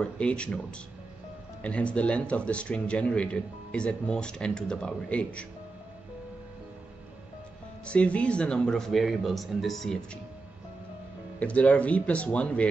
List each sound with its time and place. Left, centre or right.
0.0 s speech: left
7.8 s speech: left; by 9.9 s centre
11.3 s speech: left